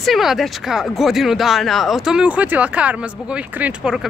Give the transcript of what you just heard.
Sam imala dečka godinu dana, o tome je uhvatila karma zbog ovih cringe poruka.